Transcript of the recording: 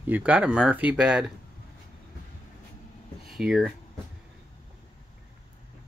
You've got a Murphy bed here.